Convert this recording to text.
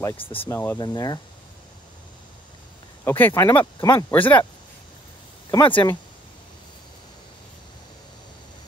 Likes the smell of in there. Okay, find him up. Come on, where's it at? Come on, Sammy.